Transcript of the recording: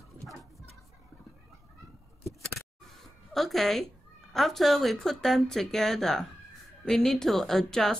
Okay, after we put them together, we need to adjust.